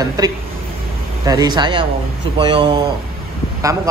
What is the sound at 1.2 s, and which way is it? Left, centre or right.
Speech, centre.